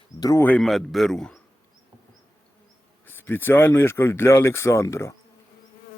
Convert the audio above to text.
Другий мед беру. Спеціально, я ж кажу, для Олександра.